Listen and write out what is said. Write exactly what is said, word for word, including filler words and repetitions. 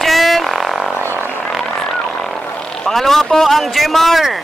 Legend. Pangalawa po ang Jemar.